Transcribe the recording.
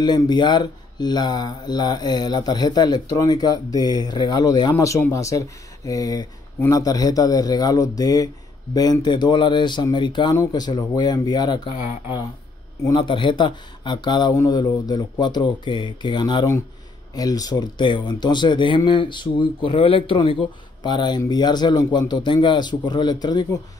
Enviar la tarjeta electrónica de regalo de Amazon. Va a ser una tarjeta de regalo de $20 americanos que se los voy a enviar a una tarjeta a cada uno de los cuatro que ganaron el sorteo. Entonces déjenme su correo electrónico para enviárselo en cuanto tenga su correo electrónico.